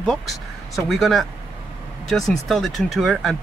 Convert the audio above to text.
Box. So we're gonna just install the Tuntuer and